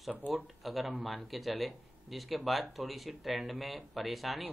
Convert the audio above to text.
Support अगर हम मान के चले, जिसके बाद थोड़ी सी ट्रेंड में परेशानी।